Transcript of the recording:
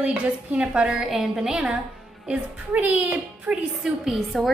Just peanut butter and banana is pretty, pretty soupy. So we're